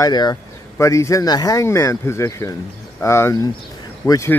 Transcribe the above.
There, but he's in the hangman position, which